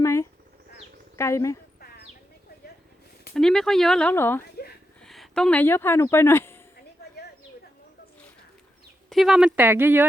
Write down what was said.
ไหม ไกลไหม อันนี้ไม่ค่อยเยอะแล้วเหรอ ตรงไหนเยอะพาหนูไปหน่อย อันนี้ก็เยอะอยู่ทางนู้นก็มีค่ะ ที่ว่ามันแตกเยอะๆ